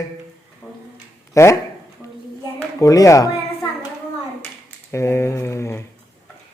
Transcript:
ഏ, പുളിയാ? സങ്കടം മാറി. ഏ.